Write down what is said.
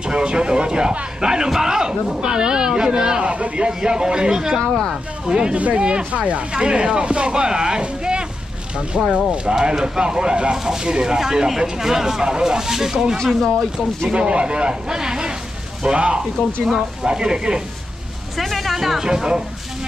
吹小就好食，来200了， 200了，这边很高啦，不用准备年菜啊，进来，动作快来，赶快哦！来200过来啦，好，进来啦，这两边一斤200好啦， 1公斤哦，1公斤哦，来，无啊， 1公斤哦，来，进来，进来，谁没拿到？